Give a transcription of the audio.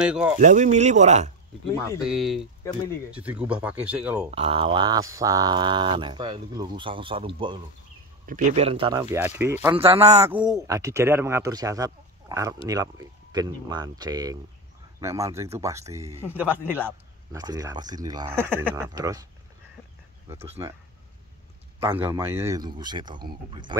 Kok. Lah wi milih apa ora? Iki mati. Ya milih ke? Jadi gubah pakai sik lho. Alasan. Tek iki lho ngusah-ngusah mbok lho. Piye-piye rencana piye Adi? Rencana aku Adi jare arep mengatur siasat arep nilap ben mancing. Nek mancing itu pasti. Itu pasti nilap. Pasti nilap. Pasti nilap. Pasti nilap terus. Lah terus nek tanggal mainnya ya tunggu sik to ngono kuwi.